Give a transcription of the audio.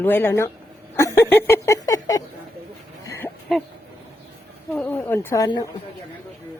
รวยแล้วเนาะ โอ้ย อ่อนซ้อนเนาะ อย่างนั้นก็คือ